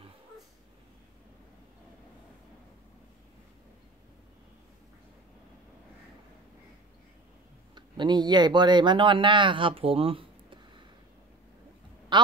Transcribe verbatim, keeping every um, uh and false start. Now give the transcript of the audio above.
วันนี้เย่บ่ได้มานอนหน้าครับผม